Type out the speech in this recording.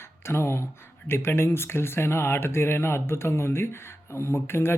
తను depending skills అయినా ఆట తీరైనా అద్భుతంగా ఉంది. ముఖ్యంగా.